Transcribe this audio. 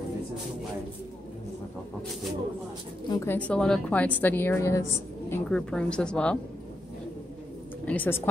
Okay, so a lot of quiet study areas and group rooms as well. And it says